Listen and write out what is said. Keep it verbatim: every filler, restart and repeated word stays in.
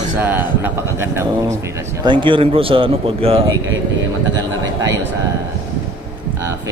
Sa napakaganda mong Oh. explanation. Thank you rin bro sa ano pag uh, Hindi, kahit eh, matagal na rin tayo sa uh,